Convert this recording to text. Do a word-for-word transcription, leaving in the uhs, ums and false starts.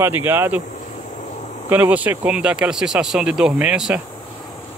Fadigado. Quando você come, dá aquela sensação de dormência.